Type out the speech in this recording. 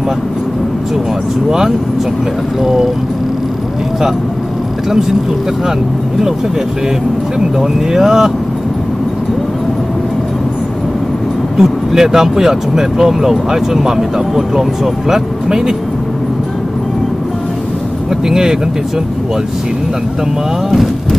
A chungah chuan chawhmeh a tlawm tih kha hetlam zin tur te khan in lo hre ve hrim hrim dawn nia. Tut leh Dampuiah chawhmeh tlawm lo ai chuan Mamit ah pawh tlawm zawk tlat mai ni. Ngati nge kan tih chuan khual zin an tam a.